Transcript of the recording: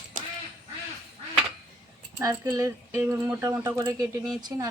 নারকেলের এইভাবে মোটা মোটা করে কেটে নিয়েছি।